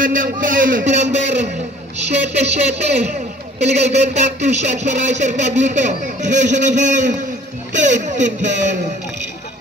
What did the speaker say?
Ng foul number 77. Illegal contact, 2 shots for Riser Pablico. Personal foul, third team foul.